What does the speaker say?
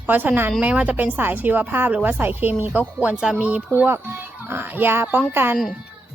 เพราะฉะนั้นไม่ว่าจะเป็นสายชีวภาพหรือว่าสายเคมีก็ควรจะมีพวก ยาป้องกัน